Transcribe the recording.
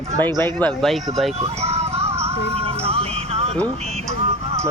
Bike bike bike bike.